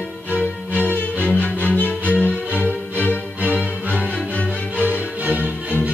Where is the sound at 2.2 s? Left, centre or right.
Left.